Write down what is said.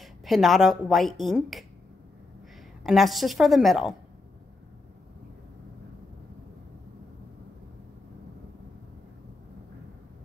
Pinata white ink. And that's just for the middle.